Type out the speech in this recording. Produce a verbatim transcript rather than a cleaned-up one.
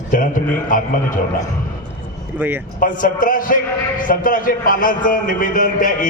त्यांना तुम्ही आतमध्ये ठेवला. भैया. पण सतराशे सतराशे पानाचं निवेदन त्या.